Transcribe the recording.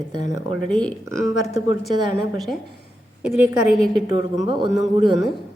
already വറുത്ത് പൊടിച്ചതാണ്, പക്ഷേ ഇതിലേക്ക് കറിയിലേക്ക് ഇട്ട് കൊടുക്കുമ്പോൾ ഒന്നും കൂടി ഒന്ന്